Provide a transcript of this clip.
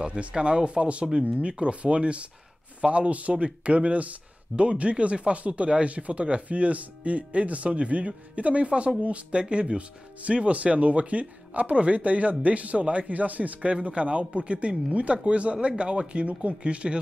Nesse canal eu falo sobre microfones, falo sobre câmeras, dou dicas e faço tutoriais de fotografias e edição de vídeo e também faço alguns tech reviews. Se você é novo aqui, aproveita aí, já deixa o seu like e já se inscreve no canal porque tem muita coisa legal aqui no Conquiste.